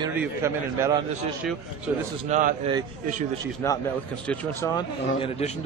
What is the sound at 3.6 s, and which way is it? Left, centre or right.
Speech, centre.